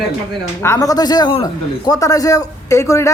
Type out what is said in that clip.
আমার কথা হচ্ছে, এখন কথাটা হচ্ছে এই করিটা।